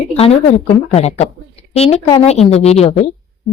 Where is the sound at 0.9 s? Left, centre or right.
Left.